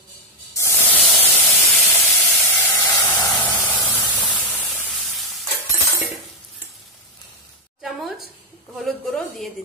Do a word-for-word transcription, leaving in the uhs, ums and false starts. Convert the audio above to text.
চামচ হলুদ গুঁড়ো দিয়ে দিচ্ছি।